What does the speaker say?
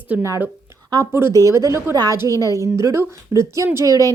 అప్పుడు దేవతలకు రాజైన ఇంద్రుడు మృత్యుంజయుడైన.